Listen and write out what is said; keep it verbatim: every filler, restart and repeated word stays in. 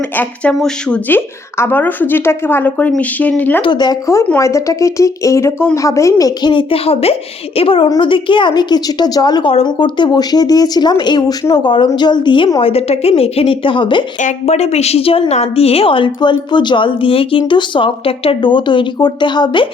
এক চামচ সুজি। আবারও সুজিটাকে ভালো করে মিশিয়ে নিলাম। তো দেখো, ময়দাটাকে ঠিক এইরকমভাবেই মেখে নিতে হবে। এবার অন্যদিকে আমি কিছুটা জল গরম করতে বসিয়ে দিয়েছিলাম। এই উষ্ণ গরম জল দিয়ে ময়দাটাকে মেখে নিতে হবে। একবারে বেশি জল না দিয়ে অল্প অল্প জল দিয়ে কিন্তু সফট একটা ডো তৈরি করতে হবে।